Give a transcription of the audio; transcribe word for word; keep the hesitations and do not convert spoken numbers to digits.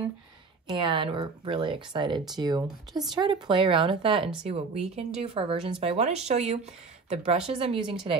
And we're really excited to just try to play around with that and see what we can do for our versions. But I wanna show you the brushes I'm using today.